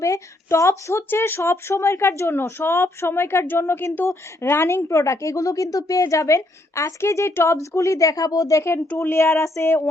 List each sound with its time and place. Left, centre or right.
0.0 s speech: left